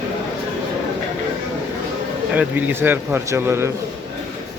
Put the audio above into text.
Evet, bilgisayar parçaları.